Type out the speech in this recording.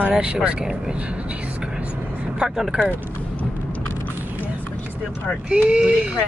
Oh, that shit was scary, bitch. Jesus Christ. Parked on the curb. Yes, but you still parked. We didn't crash.